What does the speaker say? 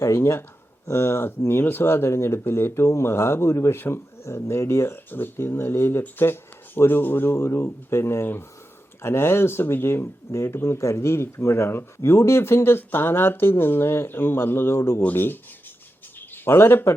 കഴിഞ്ഞ നിയമസഭാ തെരഞ്ഞെടുപ്പിൽ ഏറ്റവും മഹാഭൂരിപക്ഷം നേടിയ വ്യക്തി എന്ന നിലയിലൊക്കെ ഒരു ഒരു ഒരു പിന്നെ അനായാസ വിജയം നേടുമെന്ന് കരുതിയിരിക്കുമ്പോഴാണ് UDFന്റെ സ്ഥാനാർത്ഥി നിന്ന് വന്നതോടുകൂടി വളരെ.